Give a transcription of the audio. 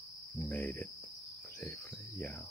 Made it safely, yeah.